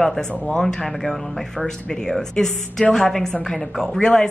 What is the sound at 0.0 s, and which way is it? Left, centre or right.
Speech, centre.